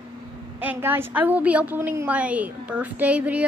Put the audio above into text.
And guys, I will be uploading my birthday video.